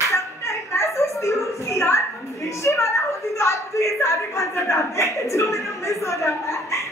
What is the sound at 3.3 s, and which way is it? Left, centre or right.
A woman's voice, left.